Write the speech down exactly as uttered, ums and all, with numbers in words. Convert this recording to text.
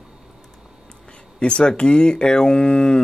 Isso aqui é um.